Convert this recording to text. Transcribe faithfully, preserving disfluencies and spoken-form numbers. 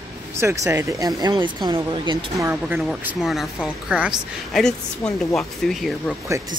So excited. Um, Emily's coming over again tomorrow. We're gonna work some more on our fall crafts. I just wanted to walk through here real quick to